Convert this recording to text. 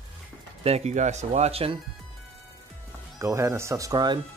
Thank you guys for watching. Go ahead and subscribe.